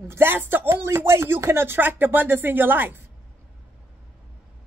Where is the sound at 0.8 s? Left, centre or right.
Right.